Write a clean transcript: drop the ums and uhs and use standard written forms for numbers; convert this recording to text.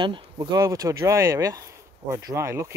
And we'll go over to a dry area, or a dry looking.